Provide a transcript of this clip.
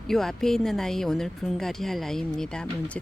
요 앞에 있는 아이 오늘 분갈이 할 아이입니다. 먼지.